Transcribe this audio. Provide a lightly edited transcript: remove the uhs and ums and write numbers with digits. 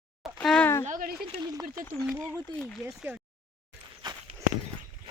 ಎಲ್ಲ ಗಣೇಶನ್ ತಂದಿದ್ದು ಬಿಡ್ತೆ, ತುಂಬ ಹೋಗುತ್ತೆ ಈ ಬೇಸಿಗೆ.